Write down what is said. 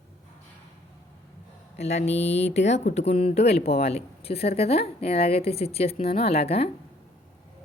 ఇలా నీట్గా కుట్టుకుంటూ వెళ్ళిపోవాలి. చూసారు కదా, నేను ఎలాగైతే స్టిచ్ చేస్తున్నానో అలాగా.